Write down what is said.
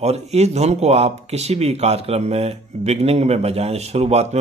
और इस धुन को आप किसी भी कार्यक्रम में बिगनिंग में बजाएं, शुरुआत में।